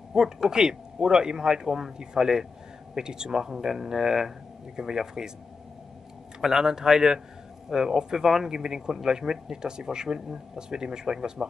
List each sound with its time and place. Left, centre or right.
0.1 s speech: centre
6.4 s speech: centre